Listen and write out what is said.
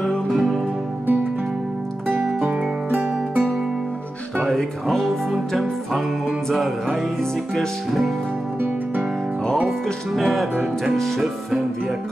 Steig auf und empfang unser reisig Geschlecht. Auf geschnäbelten Schiffen wir.